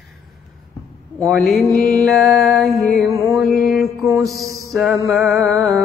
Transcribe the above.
ولله ملك السماوات.